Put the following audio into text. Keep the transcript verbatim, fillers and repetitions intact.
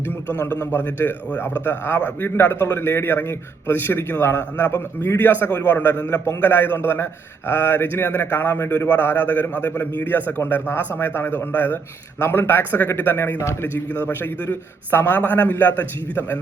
ബുദ്ധിമുട്ടുന്നുണ്ടെന്നും പറഞ്ഞിട്ട് അവിടുത്തെ ആ വീടിന്റെ അടുത്തുള്ളൊരു ലേഡി ഇറങ്ങി പ്രതിഷേധിക്കുന്നതാണ്. അന്നേരം അപ്പം മീഡിയാസൊക്കെ ഒരുപാടുണ്ടായിരുന്നു. ഇന്നലെ പൊങ്കലായതുകൊണ്ട് തന്നെ ആ, രജനീകാന്തിനെ കാണാൻ വേണ്ടി ഒരുപാട് ആരാധകരും അതേപോലെ മീഡിയാസൊക്കെ ഉണ്ടായിരുന്നു. ആ സമയത്താണ് ഇത് ഉണ്ടായത്. നമ്മളും ടാക്സ് ഒക്കെ കെട്ടി തന്നെയാണ് ഈ നാട്ടിൽ ജീവിക്കുന്നത്. പക്ഷേ ഇതൊരു സമാധാനമില്ലാത്ത ജീവിതം.